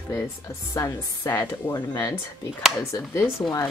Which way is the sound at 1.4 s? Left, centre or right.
Left.